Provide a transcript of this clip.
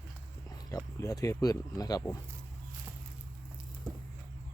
ครับเหลือเทพื้นนะครับผม